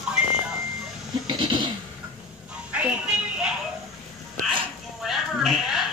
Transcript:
Are you serious? I can do whatever.